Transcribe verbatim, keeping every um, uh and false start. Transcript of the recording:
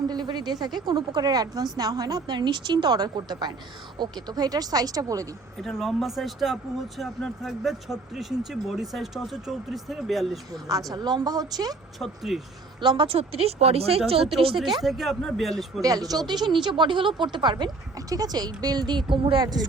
Delivery দিয়ে থাকে, কোনো প্রকারের অ্যাডভান্স নেওয়া হয় না, আপনারা নিশ্চিন্তে অর্ডার করতে পারেন। ওকে, তো ভাই, এটার সাইজটা বলে দিই। এটা লম্বা সাইজটা আপু হচ্ছে আপনার থাকবে ছত্রিশ ইঞ্চি, বডি সাইজটা হচ্ছে চৌত্রিশ থেকে বিয়াল্লিশ পর্যন্ত। আচ্ছা, লম্বা হচ্ছে ছত্রিশ। লম্বা ছত্রিশ, বডি সাইজ চৌত্রিশ থেকে থেকে আপনার বিয়াল্লিশ পর্যন্ত। বিয়াল্লিশ। চৌত্রিশের নিচে বডি হলেও পড়তে পারবেন, ঠিক আছে? এই বেল দিয়ে কোমরে অ্যাডজাস্ট।